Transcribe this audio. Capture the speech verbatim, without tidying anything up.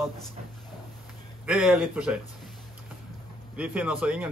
At det er litt for seint. Vi finner altså ingen.